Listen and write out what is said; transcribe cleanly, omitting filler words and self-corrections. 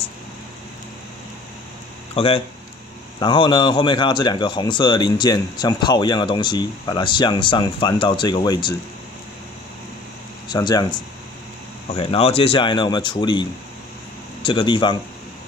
OK，然后呢，后面看到这两个红色的零件，像炮一样的东西，把它向上翻到这个位置，像这样子。OK，然后接下来呢，我们处理这个地方。